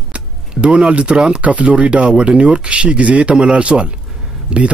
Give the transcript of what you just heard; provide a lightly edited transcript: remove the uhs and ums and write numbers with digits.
ዶናልድ ትራምፕ ከፍሎሪዳ ወደ ኒውዮርክ 1000 ጊዜ ተመላልሷል።